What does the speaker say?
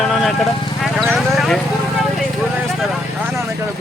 ఎక్కడ? స్కూల్ వేస్తారా? ఇక్కడ.